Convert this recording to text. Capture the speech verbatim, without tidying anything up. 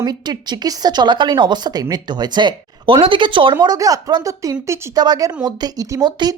কুমিরটির চিকিৎসা চলাকালীন অবস্থাতেই মৃত্যু হয়েছে। অন্যদিকে চর্মরোগে আক্রান্ত তিনটি চিতাবাঘের মধ্যে ইতিমধ্যেই।